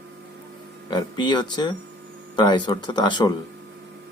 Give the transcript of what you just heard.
আর P হচ্ছে price, অর্থাৎ আসল।